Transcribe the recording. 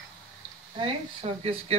Okay, so just give